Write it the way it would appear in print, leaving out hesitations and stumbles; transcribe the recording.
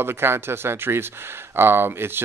The contest entries. It's